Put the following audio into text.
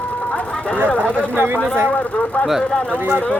यात्रा तशी नवीनच आहे. तरी.